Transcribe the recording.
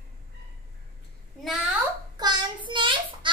Now consonants.